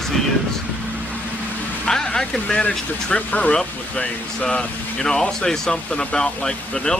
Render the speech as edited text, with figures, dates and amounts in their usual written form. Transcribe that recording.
Is I can manage to trip her up with things. You know, I'll say something about like vanilla.